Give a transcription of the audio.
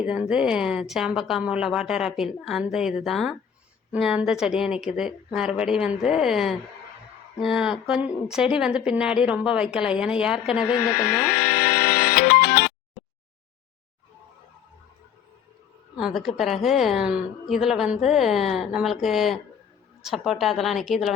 இது வந்து சேம்பக்காம உள்ள வாட்டர் ஆப்பிள் அந்த இதுதான். அந்த செடியும் நிற்கிது. மறுபடியும் வந்து கொஞ்சம் செடி வந்து பின்னாடி ரொம்ப வைக்கலை, ஏன்னா ஏற்கனவே இங்கே கொஞ்சம். அதுக்கு பிறகு இதில் வந்து நம்மளுக்கு சப்போட்டா அதெல்லாம் நிற்கி. இதில்.